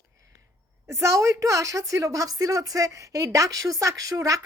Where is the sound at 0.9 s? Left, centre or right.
Right.